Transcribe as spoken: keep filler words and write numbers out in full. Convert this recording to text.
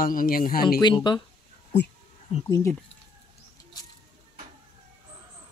Ang iyang honey. Ang queen pa. Uy, ang queen jud.